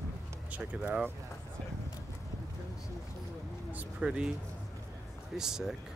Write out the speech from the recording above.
Check it out. It's pretty sick.